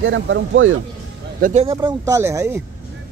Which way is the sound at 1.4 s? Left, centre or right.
Right.